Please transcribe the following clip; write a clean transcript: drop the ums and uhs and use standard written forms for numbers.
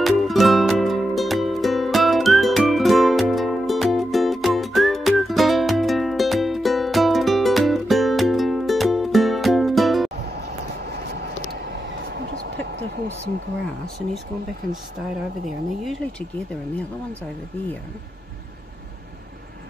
I just picked the horse some grass and he's gone back and stayed over there, and they're usually together, and the other one's over there.